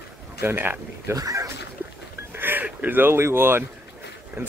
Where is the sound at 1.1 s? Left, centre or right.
Right.